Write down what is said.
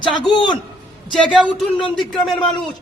জাগুন, জেগে উঠুন নন্দীগ্রামের মানুষ।